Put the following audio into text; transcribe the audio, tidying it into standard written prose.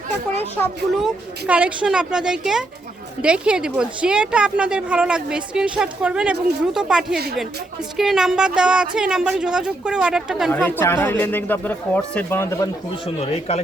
একটা করে সবগুলো কালেকশন আপনাদেরকে দেখিয়ে দিব। যেটা আপনাদের ভালো লাগবে স্ক্রিনশট করবেন এবং দ্রুত পাঠিয়ে দিবেন। স্ক্রিনে নাম্বার দেওয়া আছে, এই নাম্বারে যোগাযোগ করে অর্ডারটা কনফার্ম করতে হবে। চায়না লিলেন কিন্তু আপনারা কট সেট বানাতে পারেন, খুবই সুন্দর এই।